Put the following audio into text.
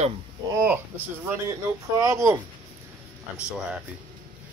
Oh, this is running it no problem. I'm so happy.